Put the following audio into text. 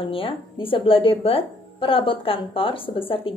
Di sebelah debit, perabot kantor sebesar